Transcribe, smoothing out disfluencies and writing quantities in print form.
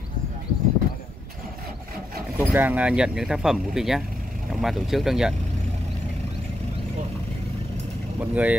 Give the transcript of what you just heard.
Em cũng đang nhận những tác phẩm quý vị nhé. Trong ban tổ chức đang nhận. Một người.